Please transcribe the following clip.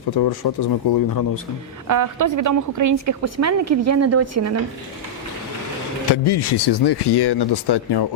Потоваришувати з Миколою Вінграновським. Хто з відомих українських письменників є недооціненим? Та більшість із них є недостатньо.